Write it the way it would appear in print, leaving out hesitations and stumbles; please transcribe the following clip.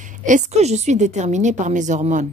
Est-ce que je suis déterminée par mes hormones?